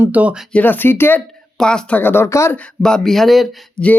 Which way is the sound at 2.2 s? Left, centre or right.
Left.